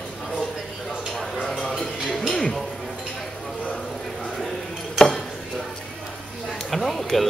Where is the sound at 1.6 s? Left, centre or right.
Centre.